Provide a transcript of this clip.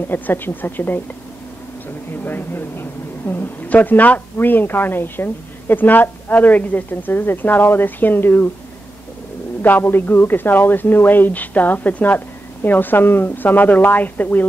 At such and such a date. So they can't blame him. So it's not reincarnation. It's not other existences. It's not all of this Hindu gobbledygook. It's not all this New Age stuff. It's not, you know, some other life that we